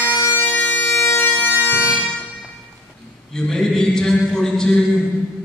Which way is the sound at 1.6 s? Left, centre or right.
Left.